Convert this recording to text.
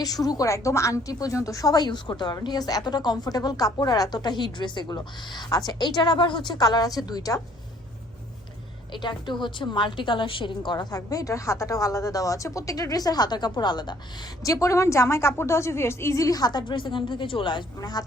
শুরু করে একদম আন্টি পর্যন্ত সবাই ইউজ করতে পারবেন, ঠিক আছে? এতটা কমফোর্টেবল কাপড় আর এতটা হিট ড্রেস এগুলো। আচ্ছা, এইটার আবার হচ্ছে কালার আছে দুইটা। এটা একটু হচ্ছে multi colour shading করা থাকবে। এটার হাতাটাও আলাদা দেওয়া আছে। প্রত্যেকটা ড্রেসের হাতার কাপড় আলাদা। যে পরিমাণ জামায় কাপড় দেওয়া আছে ভিউয়ার্স, ইজিলি হাতার ড্রেস এখান থেকে চলে আসবে, মানে হাতা।